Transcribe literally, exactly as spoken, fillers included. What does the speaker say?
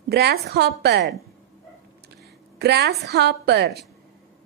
Grasshopper, grasshopper.